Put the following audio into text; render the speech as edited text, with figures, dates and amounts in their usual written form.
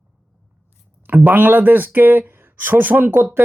বাংলাদেশকে শোষণ করতে।